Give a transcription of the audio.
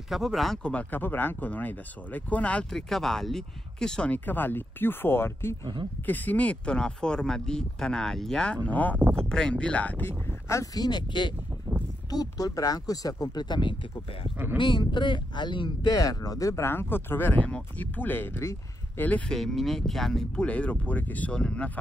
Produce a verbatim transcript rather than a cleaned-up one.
Il capobranco, ma il capobranco non è da solo, è con altri cavalli che sono i cavalli più forti, Uh-huh. che si mettono a forma di tanaglia, Uh-huh. no? Coprendo i lati, al fine che tutto il branco sia completamente coperto. Uh-huh. Mentre all'interno del branco troveremo i puledri e le femmine che hanno i puledri oppure che sono in una fase.